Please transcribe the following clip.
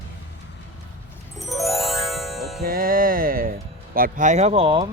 โอเค ปลอดภัยครับผม